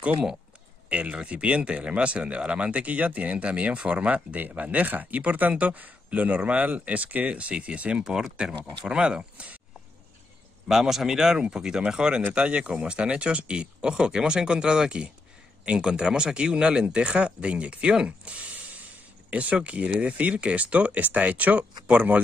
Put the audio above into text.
Como el recipiente, el envase donde va la mantequilla, tienen también forma de bandeja y por tanto lo normal es que se hiciesen por termoconformado. Vamos a mirar un poquito mejor en detalle cómo están hechos y, ojo, ¿qué hemos encontrado aquí? Encontramos aquí una lenteja de inyección. Eso quiere decir que esto está hecho por molde.